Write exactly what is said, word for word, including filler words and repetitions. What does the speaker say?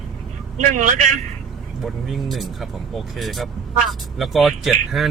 หนึ่งแล้วกัน บนวิ่งหนึ่งครับผมโอเคครับ ค่ะ แล้วก็เจ็ดห้า